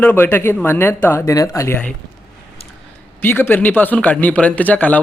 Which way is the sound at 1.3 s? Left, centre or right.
Left.